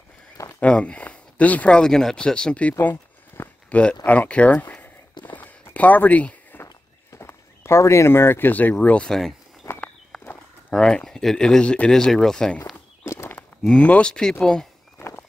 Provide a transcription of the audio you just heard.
This is probably going to upset some people, but I don't care. Poverty in America is a real thing. All right? It is a real thing. Most people